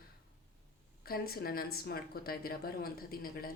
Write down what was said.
ಕನಸನ್ನು ನನಸು ಮಾಡ್ಕೋತಾ ಇದ್ದೀರಾ ಬರುವಂಥ ದಿನಗಳಲ್ಲಿ.